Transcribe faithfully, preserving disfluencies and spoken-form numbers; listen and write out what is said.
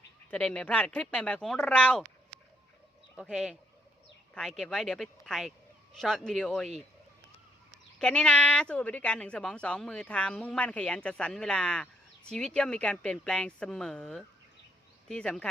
จะได้ไม่พลาดคลิปใหม่ๆของเรา โอเค ถ่ายเก็บไว้เดี๋ยวไปถ่าย short video อีก แค่นี้นะ สู้ไปด้วยกันหนึ่งสมองสองมือทำมุ่งมั่นขยันจัดสรรเวลา ชีวิตย่อมมีการเปลี่ยนแปลงเสมอ ที่สำคัญ